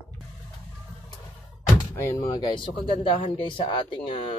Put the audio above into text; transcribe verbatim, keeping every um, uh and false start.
Ayan mga guys. So kagandahan guys sa ating uh,